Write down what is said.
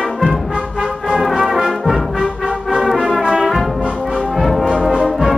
(no speech)